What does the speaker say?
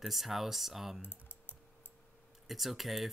This house, it's okay.